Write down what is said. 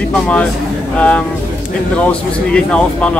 Sieht man mal, hinten raus müssen die Gegner aufmachen.